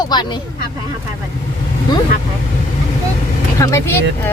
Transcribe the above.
กบัดนี้ หาไผหาไผบัด หาไผ ทำไปที่